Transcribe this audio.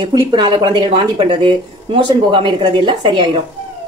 புளிப்புனால குழந்தைகள் வாந்தி பண்றது, மோஷன் போகாம இருக்கிறது எல்லாம் சரியாயிரும்.